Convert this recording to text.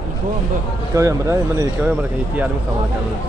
Ikkovi ham bir. Ikkovi ham bir, mana ikkovi ham bir ekan, 7,5 ming somon ekan.